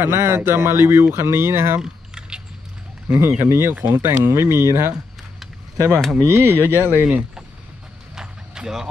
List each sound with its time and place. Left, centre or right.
0.0 s speech: right
1.8 s keys jangling: centre
3.2 s speech: right
5.9 s speech: centre
6.2 s speech: right
6.6 s speech: right
8.2 s a sound: centre